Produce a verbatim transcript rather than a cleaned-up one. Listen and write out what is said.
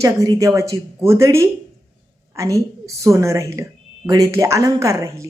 घरी देवाची गोदडी आणि सोनं राहिलं, गळेतले अलंकार राहिले.